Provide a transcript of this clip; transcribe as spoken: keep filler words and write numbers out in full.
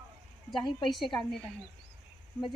जाही पैसे काढणे काही. म्हणजे.